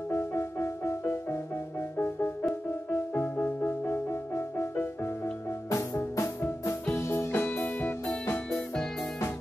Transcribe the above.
(no speech)